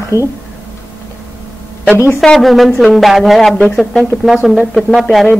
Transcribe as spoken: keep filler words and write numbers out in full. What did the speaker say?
की एडिसा women sling bag है। आप देख सकते हैं कितना सुंदर, कितना प्यारे।